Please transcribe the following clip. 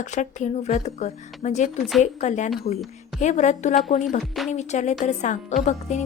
लक्षात ठेवून व्रत कर, म्हणजे तुझे कल्याण होईल. हे व्रत तुला कोणी भक्तीने विचारले तर सांग, अभक्तीने.